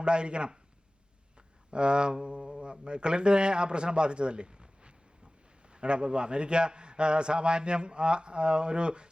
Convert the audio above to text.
ഉണ്ടായിരിക്കണം. ക്ലിന്റനെ ആ പ്രശ്നം ബാധിച്ചതല്ലേ? അപ്പോൾ അമേരിക്ക സാമാന്യം ഒരു